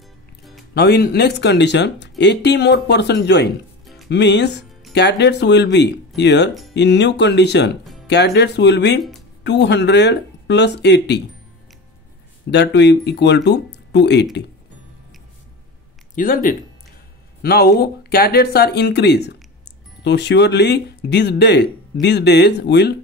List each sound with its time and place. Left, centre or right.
0.7 s speech: left
3.8 s music: centre
4.1 s speech: left
12.4 s speech: left
16.2 s speech: left